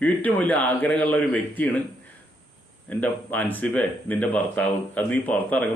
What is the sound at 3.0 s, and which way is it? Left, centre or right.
Speech, centre.